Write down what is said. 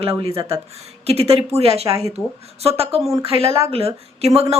लावली जातात. कितीतरी पुरी अशा आहेत हो, स्वतः कमवून खायला लागलं की मग.